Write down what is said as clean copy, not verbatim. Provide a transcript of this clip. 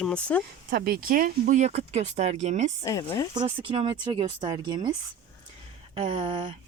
Mısın? Tabii ki bu yakıt göstergemiz. Evet. Burası kilometre göstergemiz.